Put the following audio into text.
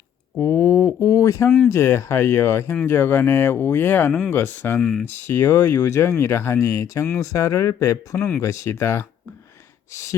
우우형제하여 형제간에 우애하는 것은 시어유정이라 하니 정사를 베푸는 것이다.